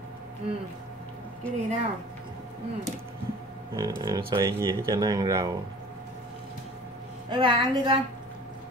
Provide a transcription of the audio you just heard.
Ừ. Cái gì nào? Ừ. Em xoay dĩa cho nó ăn rau. Đây bà ăn đi con.